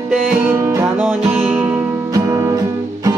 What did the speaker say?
ていたのに。